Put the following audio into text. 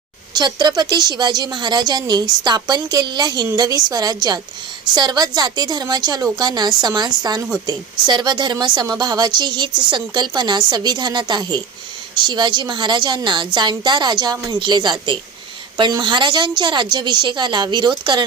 छत्रपती शिवाजी महाराजांनी स्थापन केलेल्या हिंदवी स्वराज्यात सर्वच जाती धर्माच्या लोकांना समान स्थान होते. सर्व धर्म समभावाची हीच संकल्पना संविधानात आहे. शिवाजी महाराजांना जाणता राजा म्हटले जाते. पण महाराजांच्या राज्याभिषेकाला विरोध करणाऱ्या.